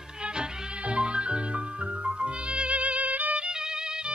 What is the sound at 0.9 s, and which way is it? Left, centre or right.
Music, right.